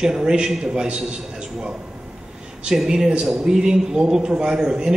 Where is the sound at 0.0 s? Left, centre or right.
Centre.